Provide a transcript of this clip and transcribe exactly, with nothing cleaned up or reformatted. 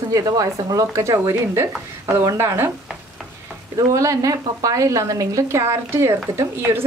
ചെയ്ത പായസങ്ങളിലൊക്കെ ചവ്വരി ഉണ്ട്, അതുകൊണ്ടാണ്. ഇതുപോലെ തന്നെ പപ്പായ ഇല്ലാന്നുണ്ടെങ്കിൽ ക്യാരറ്റ് ചേർത്തിട്ടും ഈ ഒരു